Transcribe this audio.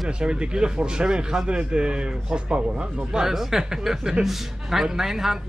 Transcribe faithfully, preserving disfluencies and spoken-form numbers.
seventy kilos for seven hundred uh, horsepower, huh? Not bad, Yes. huh? Nine, nine hundred.